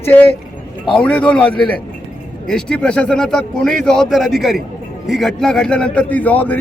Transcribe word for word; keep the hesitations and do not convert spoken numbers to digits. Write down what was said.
चे पावणे दोन वाजलेले आहेत. एस टी प्रशासनाचा कोणीही जबाबदार अधिकारी ही घटना घडल्यानंतर ती जबाबदारी.